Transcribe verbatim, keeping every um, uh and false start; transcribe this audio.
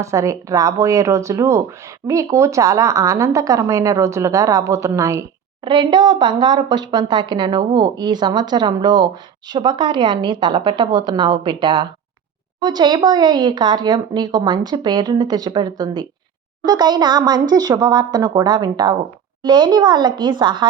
సరే రాబోయే రోజులు మీకు చాలా ఆనందకరమైన రోజులుగా రాబోతున్నాయి. రెండవ బంగారు పుష్పం తాకిన నువ్వు ఈ సంవత్సరంలో శుభకార్యాన్ని తలపెట్టబోతున్నావు బిడ్డ. నువ్వు చేయబోయే ఈ కార్యం నీకు మంచి పేరుని తెచ్చిపెడుతుంది. అందుకైనా మంచి శుభవార్తను కూడా వింటావు. లేని వాళ్ళకి సహాయం.